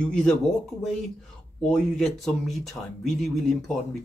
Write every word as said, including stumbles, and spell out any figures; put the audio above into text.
You either walk away or you get some me time. Really, really important.